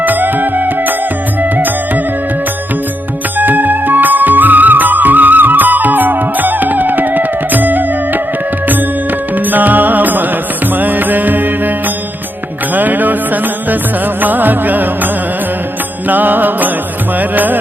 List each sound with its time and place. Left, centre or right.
0.0 s music: right
3.3 s music: right
9.3 s music: right
12.7 s music: right